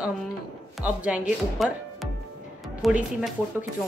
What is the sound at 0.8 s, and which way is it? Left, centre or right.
Speech, centre.